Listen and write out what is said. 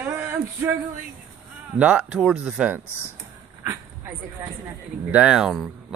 I'm struggling. Not towards the fence. Isaac, that's enough getting Down.